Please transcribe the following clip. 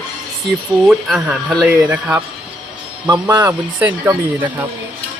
ซีฟู้ดอาหารทะเลนะครับ มาม่าวุ้นเส้นก็มีนะครับ